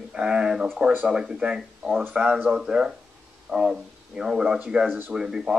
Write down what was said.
And of course, I'd like to thank all the fans out there. Without you guys, this wouldn't be possible.